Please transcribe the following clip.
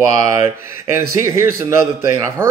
And here's another thing.